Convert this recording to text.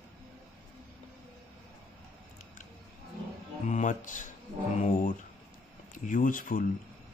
Much more useful.